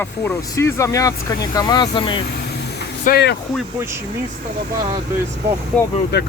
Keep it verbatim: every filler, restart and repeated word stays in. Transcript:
Фура. Всі зам'яцкані камазами. Все є хуй бочі міста бага, то есть Бог побив, де.